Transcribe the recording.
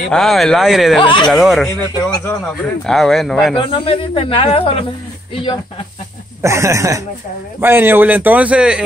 Ah, el aire del ventilador. Y me pegó un solo en la frente. Ah, bueno, bueno. No me dice nada, solo me... Y yo. Vaya, niña Julia, entonces.